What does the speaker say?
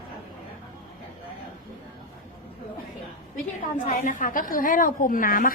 วิธีการใช้นะคะก็คือให้เราพรมน้ำ